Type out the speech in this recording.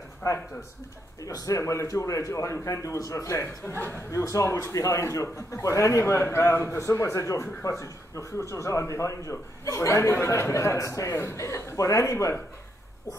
Practice. You're saying, well, at your age, all you can do is reflect. You've so much behind you. But anyway, someone said your future's all behind you. But anyway, that's fair. But anyway,